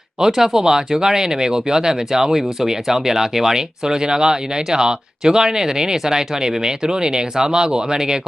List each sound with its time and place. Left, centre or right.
0.3 s speech: centre